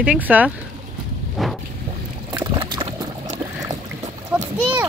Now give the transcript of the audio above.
You think so? Hold still.